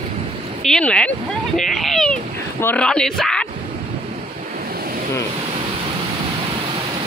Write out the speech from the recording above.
អៀនមែនបរោះនេសាទ។